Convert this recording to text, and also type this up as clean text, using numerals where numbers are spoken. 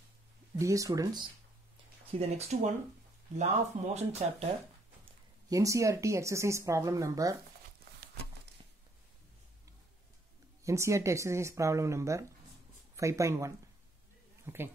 Dear students, see the next one, law of motion chapter, NCERT exercise problem number, NCERT exercise problem number 5.1. Okay.